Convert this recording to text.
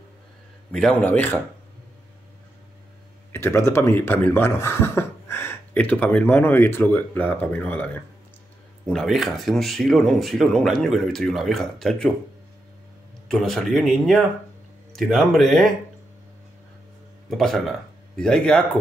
Mirad, una abeja. Este plato es para mi hermano. Esto es para mi hermano y esto es para mi hermano también. Una abeja, hace un siglo, no, un siglo, no, un año que no he visto yo una abeja, chacho. ¿Tú no has salido, niña? Tiene hambre, ¿eh? No pasa nada. Dice, ay, qué asco.